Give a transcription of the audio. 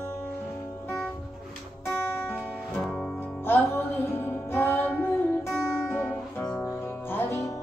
황혼이 밤을 둘러 달이.